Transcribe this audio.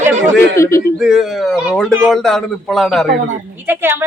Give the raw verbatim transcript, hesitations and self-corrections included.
ഇത് ഇത് rolled gold ആണെന്ന് ഇപ്പോഴാണ് അറിയുന്നത്. ഇതൊക്കെ നമ്മൾ.